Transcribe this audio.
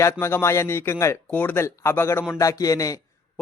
ക്രിയാത്മകമായ നീക്കങ്ങൾ കൂടുതൽ അപകടമുണ്ടാക്കിയേനെ.